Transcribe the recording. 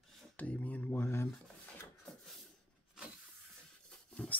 Damien Worm. That's